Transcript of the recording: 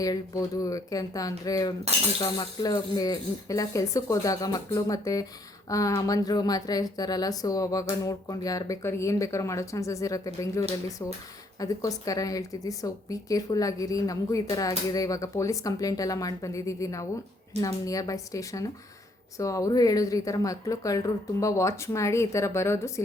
ಹೇಳ್ಬೋದು. ಯಾಕೆ ಅಂತ ಅಂದರೆ, ಈಗ ಮಕ್ಕಳು ಎಲ್ಲ ಕೆಲ್ಸಕ್ಕೆ ಹೋದಾಗ ಮಕ್ಕಳು ಮತ್ತು ಅಮ್ಮಂದರು ಮಾತ್ರ ಇರ್ತಾರಲ್ಲ, ಸೊ ಅವಾಗ ನೋಡ್ಕೊಂಡು ಯಾರು ಬೇಕಾದ್ರೂ ಏನು ಬೇಕಾದ್ರೂ ಮಾಡೋ ಚಾನ್ಸಸ್ ಇರುತ್ತೆ ಬೆಂಗಳೂರಲ್ಲಿ. ಸೊ ಅದಕ್ಕೋಸ್ಕರ ಹೇಳ್ತಿದ್ವಿ. So be careful ಆಗಿರಿ. ನಮಗೂ ಈ ಥರ ಆಗಿದೆ. ಇವಾಗ ಪೊಲೀಸ್ ಕಂಪ್ಲೇಂಟ್ ಎಲ್ಲ ಮಾಡಿ ಬಂದಿದ್ದೀವಿ ನಾವು ನಮ್ಮ near by station. So ಅವರು ಹೇಳಿದ್ರು, ಈ ಥರ ಮಕ್ಕಳು ಕಳ್ಳರು ತುಂಬ ವಾಚ್ ಮಾಡಿ ಈ ಥರ ಬರೋದು.